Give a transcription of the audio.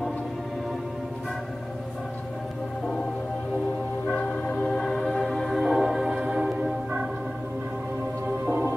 (no speech)